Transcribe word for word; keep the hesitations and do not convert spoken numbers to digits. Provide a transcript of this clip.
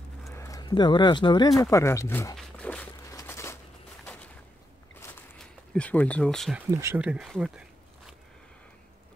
Да, в разное время по-разному использовался в наше время. Вот.